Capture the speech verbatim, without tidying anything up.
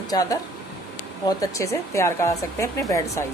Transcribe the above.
चादर बहुत अच्छे से तैयार करा सकते हैं अपने बेड साइज।